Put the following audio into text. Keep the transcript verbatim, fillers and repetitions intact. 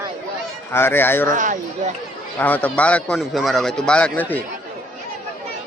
અરે આયો. હા, તો બાળક કોનું છે મારા ભાઈ? તું બાળક નથી.